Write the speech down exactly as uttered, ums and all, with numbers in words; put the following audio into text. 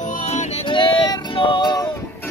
Eterno.